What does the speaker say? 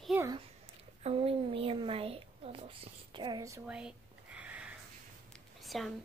Yeah, only me and my little sister is awake. So I'm